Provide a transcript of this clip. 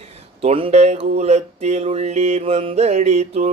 தொண்டகுலத்தில் உள்ளீர் வந்தடி.